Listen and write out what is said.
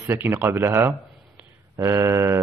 الساكن قبلها.